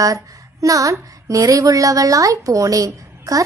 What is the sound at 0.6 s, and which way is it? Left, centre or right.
A woman's voice, right.